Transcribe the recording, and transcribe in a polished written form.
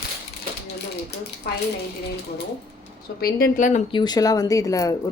இது வந்து உங்களுக்கு 599க்கு வரும். ஸோ பெண்டன்ட்டில் நமக்கு யூஸ்வலாக வந்து இதில் ஒரு